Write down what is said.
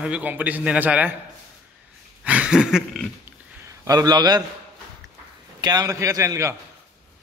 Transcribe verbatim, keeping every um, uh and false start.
भी कंपटीशन देना चाह रहा है। और ब्लॉगर क्या नाम रखेगा चैनल का?